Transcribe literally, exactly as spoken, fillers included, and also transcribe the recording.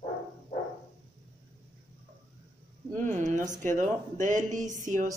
Mm, nos quedó delicioso.